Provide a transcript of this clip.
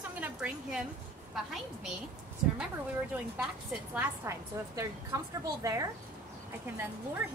I'm going to bring him behind me. So remember, we were doing back sits last time. So if they're comfortable there, I can then lure him.